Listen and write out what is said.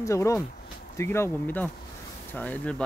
개인적으로는 득이라고 봅니다. 자, 애들.